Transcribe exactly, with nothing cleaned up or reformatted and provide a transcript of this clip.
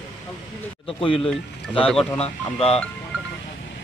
তো কইলই যা ঘটনা আমরা।